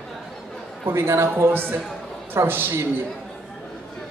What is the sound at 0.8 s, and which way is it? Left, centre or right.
Speech, right.